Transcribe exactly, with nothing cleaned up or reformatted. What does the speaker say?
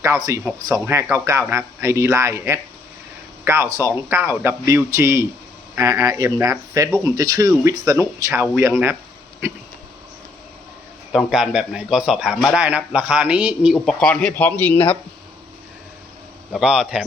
เก้า สี่ หก สอง ห้า เก้า เก้า นะครับ ไอ ดี Line at เก้า สอง เก้า ดับเบิลยู จี อาร์ อาร์ เอ็ม นะครับ Facebook ผมจะชื่อวิษณุชาวเวียงนะครับ ต้องการแบบไหนก็สอบถามมาได้นะครับ ราคานี้มีอุปกรณ์ให้พร้อมยิงนะครับ แล้วก็แถม